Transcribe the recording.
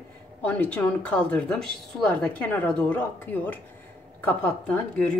Onun için onu kaldırdım. Sular da kenara doğru akıyor. Kapaktan görüyor.